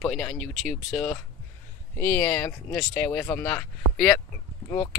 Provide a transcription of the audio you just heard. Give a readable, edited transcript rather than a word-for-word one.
Putting it on YouTube, so yeah, just stay away from that. But yep, walking.